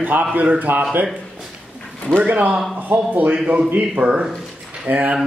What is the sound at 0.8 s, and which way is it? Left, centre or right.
Mantra, right.